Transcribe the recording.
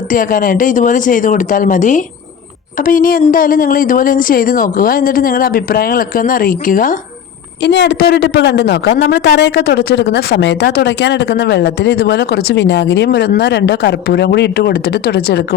വൃത്തിയാക്കാനായിട്ട് ഇതുപോലെ ചെയ്ത് കൊടുത്താൽ മതി. അപ്പോൾ ഇനി എന്തായാലും നിങ്ങൾ ഇതുപോലെ ഒന്ന് ചെയ്ത് നോക്കുക. എന്നിട്ട് നിങ്ങളുടെ അഭിപ്രായങ്ങളൊക്കെ ഒന്ന് അറിയിക്കുക. ഇനി അടുത്തൊരു ടിപ്പ് കണ്ടു നോക്കാം. നമ്മൾ തറയൊക്കെ തുടച്ചെടുക്കുന്ന സമയത്ത് ആ തുടയ്ക്കാനെടുക്കുന്ന വെള്ളത്തിൽ ഇതുപോലെ കുറച്ച് വിനാഗിരിയും ഒന്നോ രണ്ടോ കർപ്പൂരം കൂടി ഇട്ട് കൊടുത്തിട്ട് തുടച്ചെടുക്കുക.